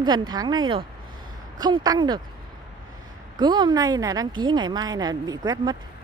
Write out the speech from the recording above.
Gần tháng nay rồi không tăng được. Cứ hôm nay là đăng ký, ngày mai là bị quét mất.